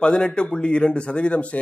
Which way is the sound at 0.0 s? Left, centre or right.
Left.